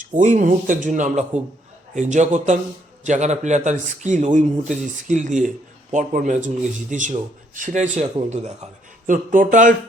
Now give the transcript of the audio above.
ওই মুহূর্তের জন্য আমরা খুব এনজয় করতাম, যেখানে প্লেয়ার তার স্কিল, ওই মুহূর্তে যে স্কিল দিয়ে পরপর ম্যাচগুলোকে জিতেছিল, সেটাই ছিল একমাত্র দেখার। তো টোটাল।